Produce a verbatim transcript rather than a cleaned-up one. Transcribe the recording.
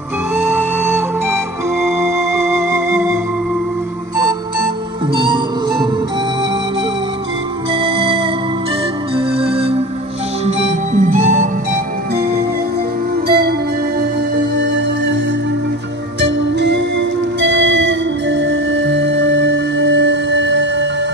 (no speech)